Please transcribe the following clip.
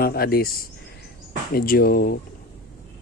Mga kaadis, medyo.